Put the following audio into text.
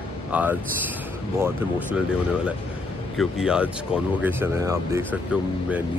आज बहुत emotional day होने वाला है क्योंकि आज कॉन्वोकेशन है। आप देख सकते हो मैं।